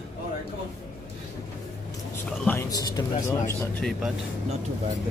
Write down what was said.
It's got a lighting system as well, it's not too bad. Not too bad.